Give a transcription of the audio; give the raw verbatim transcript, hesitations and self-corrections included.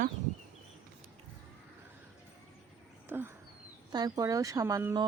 তো তারপরেও সামান্য।